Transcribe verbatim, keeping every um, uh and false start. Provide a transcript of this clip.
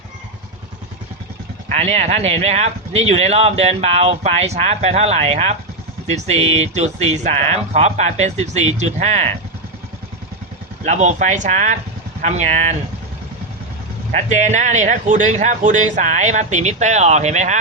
อันเนี้ยท่านเห็นไหมครับ นี่อยู่ในรอบเดินเบาไฟชาร์จไปเท่าไหร่ครับ สิบสี่จุดสี่สาม ขอปัดเป็น สิบสี่จุดห้า ระบบไฟชาร์จทำงาน ชัดเจนนะนี่ถ้าครูดึงถ้าครูดึงสายมัลติมิเตอร์ออกเห็นไหมครับ